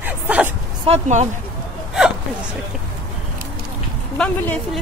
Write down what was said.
Satma abi. Ben böyle efil.